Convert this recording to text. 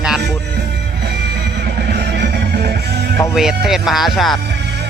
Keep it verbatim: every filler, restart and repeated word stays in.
งานบุญ พระเวทเทศมหาชาติ